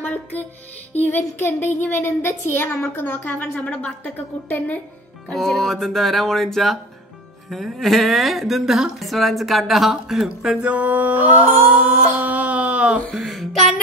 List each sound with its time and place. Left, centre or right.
0.0 s music: left
1.4 s a child's voice: left
4.5 s a child's voice: left
5.3 s speech: centre
10.7 s mantra: right
11.7 s a sound: right
13.1 s a sound: centre